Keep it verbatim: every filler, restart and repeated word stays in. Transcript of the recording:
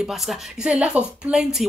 He said life of plenty.